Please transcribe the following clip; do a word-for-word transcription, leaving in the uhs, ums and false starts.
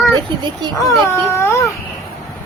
দেখি দেখি একটু দেখি।